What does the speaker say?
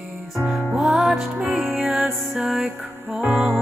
Watched me as I crawled.